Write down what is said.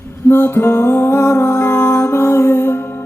나도 알아 나의.